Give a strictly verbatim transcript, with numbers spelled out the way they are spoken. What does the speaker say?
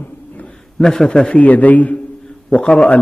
نفث في يديه وقرأ.